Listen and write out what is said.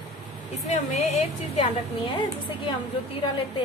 इसमें हमें एक चीज ध्यान रखनी है, जैसे कि हम जो तीरा लेते